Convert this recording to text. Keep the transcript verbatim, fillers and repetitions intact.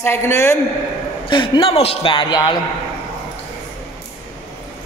Hercegnőm. Na most várjál!